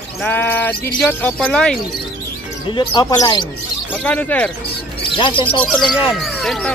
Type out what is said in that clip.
Na Dilute Opaline. Dilute Opaline. Magkano, sir? Yan, 10,000 lang yan. 10,000.